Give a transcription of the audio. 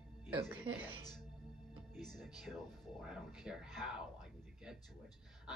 Easy to get. Easy to kill for. I don't care how I need to get to it.